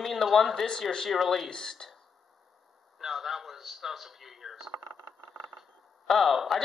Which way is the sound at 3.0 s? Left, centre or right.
Centre.